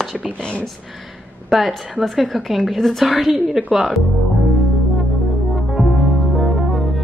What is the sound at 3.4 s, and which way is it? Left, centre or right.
Speech, right.